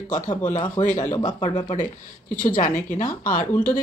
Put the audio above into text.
কথা বলা হয়ে গেল, বাপ্পার ব্যাপারে কিছু জানে কিনা। আর উল্টো দিক।